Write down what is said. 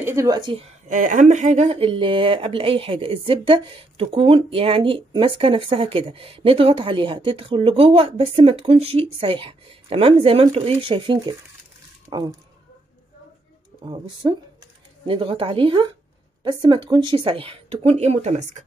إيه دلوقتي؟ اهم حاجة اللي قبل اي حاجة الزبدة تكون يعني ماسكه نفسها كده، نضغط عليها تدخل لجوه بس ما تكونش سايحه، تمام؟ زي ما انتوا إيه شايفين كده اهو. بصوا نضغط عليها بس ما تكونش سايحه، تكون إيه متماسكة.